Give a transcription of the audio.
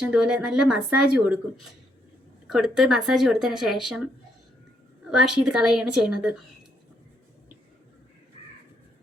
ഇതുപോലെ നല്ല മസാജ് കൊടുക്കും. മസാജ് കൊടുത്തതിന് ശേഷം വാഷ് ചെയ്ത് കളയുകയാണ് ചെയ്യണത്.